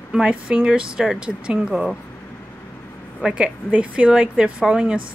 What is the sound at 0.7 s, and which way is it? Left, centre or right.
A woman's voice, centre.